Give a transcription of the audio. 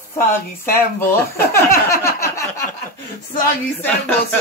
Soggy Sambo. Soggy Sambo.